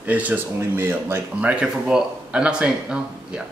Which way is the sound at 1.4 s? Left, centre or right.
Centre.